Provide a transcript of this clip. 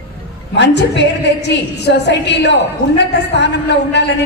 మంచి పేరు తెచ్చి సొసైటీలో ఉన్నత స్థానంలో ఉండాలని.